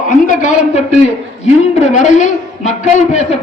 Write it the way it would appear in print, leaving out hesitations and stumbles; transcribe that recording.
அந்த காலம் தொட்டு இன்று வரையில் மக்கள் பேச.